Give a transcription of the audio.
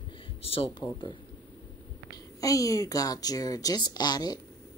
Soap powder. And you got your, just add it.